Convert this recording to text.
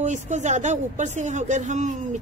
तो इसको ज़्यादा ऊपर से अगर हम